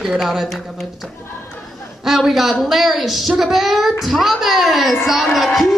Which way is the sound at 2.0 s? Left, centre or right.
Centre.